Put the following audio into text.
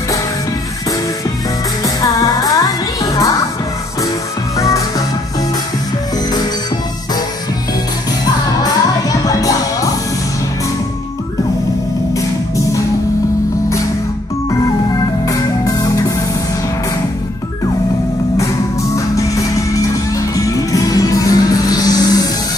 あー、2の。あー、やば。